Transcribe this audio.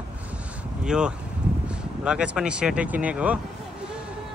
यो luggage पनि सेटै किनेको हो।